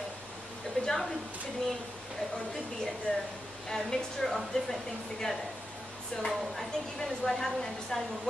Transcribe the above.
A pajama could mean or could be a mixture of different things together. So I think even as well having an understanding of